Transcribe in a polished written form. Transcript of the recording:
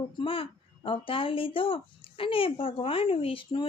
રૂપમાં અવતાર લીધો અને ભગવાન વિષ્ણુ.